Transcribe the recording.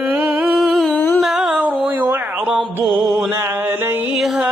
النار يعرضون عليها.